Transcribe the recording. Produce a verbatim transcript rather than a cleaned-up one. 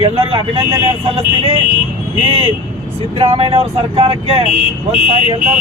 ಎಲ್ಲರಿಗೂ ಅಭಿನಂದನೆ ಸಲ್ಲಿಸ್ತೀನಿ. ಈ ಸಿದ್ದರಾಮಯ್ಯನವರ ಸರ್ಕಾರಕ್ಕೆ ಒಂದ್ಸಾರಿ ಎಲ್ಲರೂ.